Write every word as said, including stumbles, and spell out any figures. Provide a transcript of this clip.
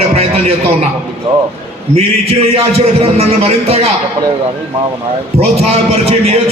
ప్రయత్నం చేస్తా ఉన్నా. మీరు ఇచ్చిన ఈ ఆశీర్వచనం నన్ను మరింతగా ప్రోత్సాహపరిచి నియోజక.